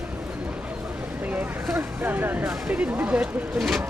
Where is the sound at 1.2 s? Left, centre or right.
Right.